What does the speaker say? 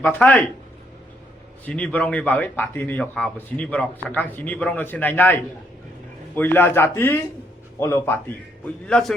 Bathai chini borokni bagwi party ni yokha abo chini borok sakang chini borok no se nainai. Puila jati olo party. Puila chwng.